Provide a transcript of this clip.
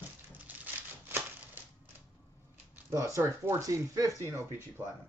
Oh, sorry, 14-15 O-Pee-Chee Platinum.